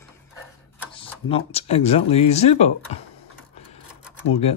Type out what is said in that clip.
It's not exactly easy, but we'll get